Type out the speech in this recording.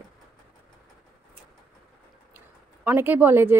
অনেকেই বলে যে